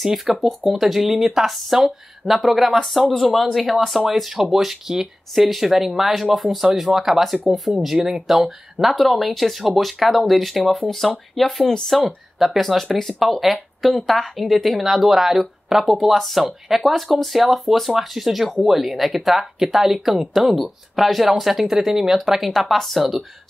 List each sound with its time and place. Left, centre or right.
0.0 s speech: centre
6.7 s speech: centre
11.6 s speech: centre
11.9 s speech: centre